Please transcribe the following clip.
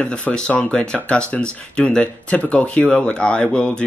Of the first song, Grant Gustin's doing the typical hero, like, I will do.